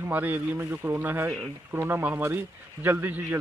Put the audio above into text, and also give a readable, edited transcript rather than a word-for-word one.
हमारे एरिया में जो कोरोना है, कोरोना महामारी जल्दी से जल्दी।